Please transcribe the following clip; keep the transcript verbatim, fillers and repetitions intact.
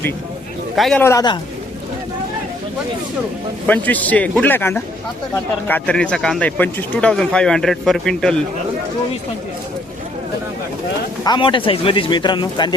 काय गेला हो दादा? पंचवीसशे. कुठला आहे कांदा? कातरणीचा कांदा आहे. पंचवीस, two thousand five hundred per quintal. हा मोठ्या साईज मध्येच मित्रांनो कांदे.